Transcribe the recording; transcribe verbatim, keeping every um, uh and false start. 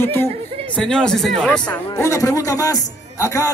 YouTube, señoras y señores. Una pregunta más. Acá.